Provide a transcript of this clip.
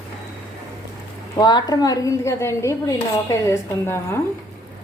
Water మరిగింది కదండి, ఇప్పుడు ఈ నూక వేసుకుందాము.